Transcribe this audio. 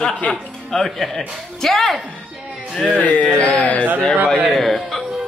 The cake. Okay. Cheers! Cheers. Everybody here.